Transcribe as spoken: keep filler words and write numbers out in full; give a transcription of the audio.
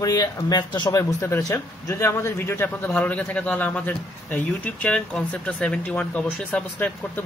করি ম্যাথটা সবাই বুঝতে পেরেছেন। যদি আমাদের ভিডিওটি আপনাদের ভালো লেগে থাকে, তাহলে আমাদের ইউটিউব চ্যানেল কনসেপ্টটা সেভেন্টি ওয়ানকে অবশ্যই সাবস্ক্রাইব করতে।